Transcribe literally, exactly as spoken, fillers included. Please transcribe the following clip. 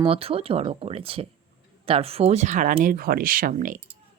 মতো জড়ো করেছে তার ফৌজ হারানের ঘরের সামনে।